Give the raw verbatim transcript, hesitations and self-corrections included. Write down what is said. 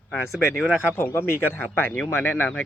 อ่าสิบเอ็ด นิ้วนะครับผมก็มีกระถาง แปด นิ้วมาแนะนำให้